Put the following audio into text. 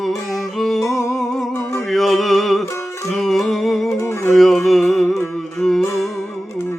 Duyalı, duyalı.